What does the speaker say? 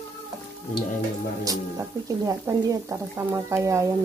Ini ayamnya Mariam. Tapi kelihatan dia sama kayak ayam.